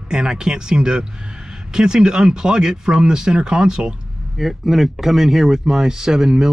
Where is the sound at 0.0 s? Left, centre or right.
Centre.